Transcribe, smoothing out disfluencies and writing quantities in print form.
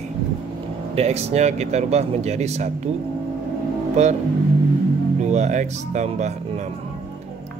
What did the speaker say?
Dx-nya kita rubah menjadi 1 per 2x tambah 6.